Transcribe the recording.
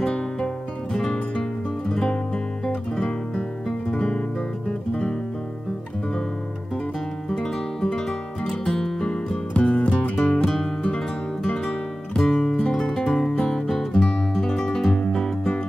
(no speech)